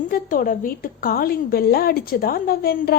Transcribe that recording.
சிங்கத்தோட வீட்டு காலிங் பெல்ல அடிச்சுதான் அந்த வென்றா.